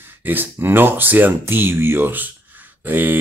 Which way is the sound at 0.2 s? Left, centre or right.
Right.